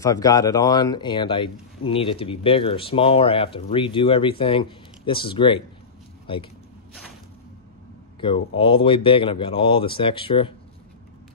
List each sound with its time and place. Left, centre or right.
0.0 s speech: centre
8.2 s speech: centre